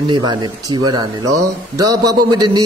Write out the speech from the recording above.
န့ၢ်ဘၣ်န့ၣ် ပထံၣ်ဝဲဒၣ်န့ၣ်လီၤ. ဒီးပှၤပိာ်မုၣ်တနံၤ